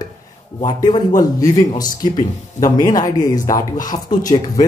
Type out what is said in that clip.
Whatever you are leaving or skipping, the main idea is that you have to check